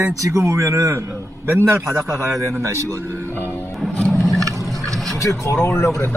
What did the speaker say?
지금 오면은 맨날 바닷가 가야 되는 날씨거든. 혹시 걸어오려고 그랬다.